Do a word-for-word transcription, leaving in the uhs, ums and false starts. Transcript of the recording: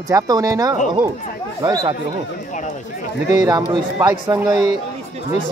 झ्याप त हुने होइन हो। ल है साथीहरू हो, निकै राम्रो स्पाइकसँगै।